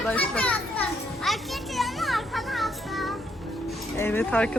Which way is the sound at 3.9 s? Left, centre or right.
Centre.